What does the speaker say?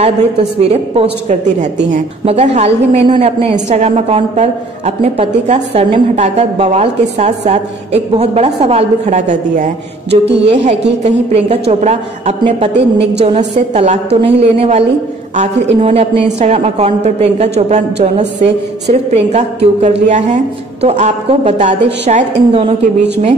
भरी तस्वीरें पोस्ट करती रहती हैं। मगर हाल ही में इन्होंने अपने इंस्टाग्राम अकाउंट पर अपने पति का सरनेम हटाकर बवाल के साथ साथ एक बहुत बड़ा सवाल भी खड़ा कर दिया है, जो कि ये है कि कहीं प्रियंका चोपड़ा अपने पति निक जोनस से तलाक तो नहीं लेने वाली। आखिर इन्होंने अपने इंस्टाग्राम अकाउंट पर प्रियंका चोपड़ा जोनस से सिर्फ प्रियंका क्यों कर लिया है? तो आपको बता दें, शायद इन दोनों के बीच में।